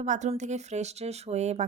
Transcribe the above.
Bathroom থেকে fresh ট্রেশ হয়ে।